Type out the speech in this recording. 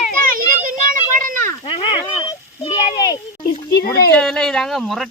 இதுக்கு இன்னொன்னு போடணும். முடியாது. முடிச்சதுல இதாங்க.